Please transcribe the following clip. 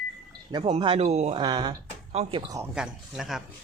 เดี๋ยวผมพาดูห้องเก็บของกันนะครับ